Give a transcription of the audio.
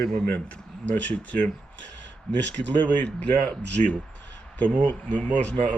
Момент. Значить, нешкідливий для бджіл. Тому можна.